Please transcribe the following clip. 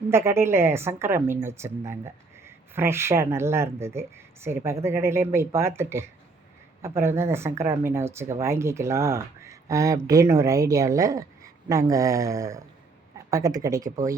இந்த கடையில் சங்கரா மீன் வச்சுருந்தாங்க. ஃப்ரெஷ்ஷாக நல்லா இருந்தது. சரி, பக்கத்து கடையிலையும் போய் பார்த்துட்டு அப்புறம் வந்து அந்த சங்கரா மீனை வச்சு வாங்கிக்கலாம் அப்படின்னு ஒரு ஐடியாவில் நாங்கள் பக்கத்து கடைக்கு போய்.